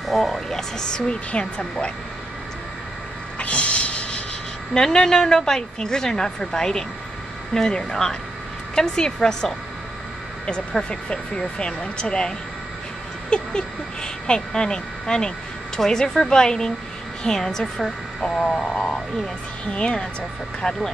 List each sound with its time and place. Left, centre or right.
0.1 s a woman's voice: centre; by 1.9 s left
3.3 s snort: left
4.7 s a woman's voice: centre
10.9 s a woman's voice: left